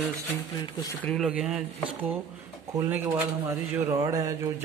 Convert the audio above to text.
Steel plate को screw लगे हैं। इसको खोलने के बाद हमारी जो रॉड है जो।